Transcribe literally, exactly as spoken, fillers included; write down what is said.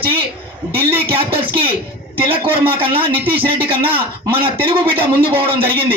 Delhi Capitals కి తిలక్ వర్మ కన్నా, నితీష్ రెడ్డి కన్నా మన తెలుగు బిడ్డ ముందు పోవడం జరిగింది.